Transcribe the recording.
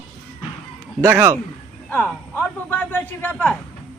দেখাও। অল্প পায় বেশি ব্যাপার।